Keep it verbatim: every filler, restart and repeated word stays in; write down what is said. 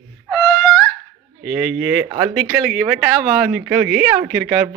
ये ये और निकल गई बेटा, बाहर निकल गई आखिरकार।